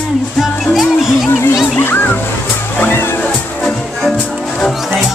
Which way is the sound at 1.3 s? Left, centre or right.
Left.